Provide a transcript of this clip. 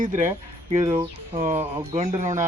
ಇದ್ದರೆ ಇದು ಗಂಡು ನೊಣ.